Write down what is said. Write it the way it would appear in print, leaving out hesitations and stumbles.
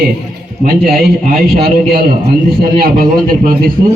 మంచి ఆయుష్ ఆరోగ్యాలు అందిస్తారని ఆ భగవంతుని ప్రార్థిస్తూ.